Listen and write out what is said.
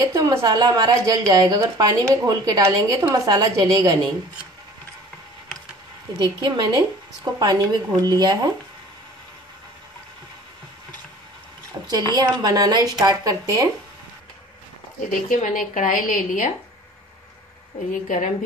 तो मसाला हमारा जल जाएगा। अगर पानी में घोल के डालेंगे तो मसाला जलेगा नहीं। ये देखिए मैंने इसको पानी में घोल लिया है। अब चलिए हम बनाना स्टार्ट करते हैं। ये देखिए मैंने कढ़ाई ले लिया और ये गरम भी।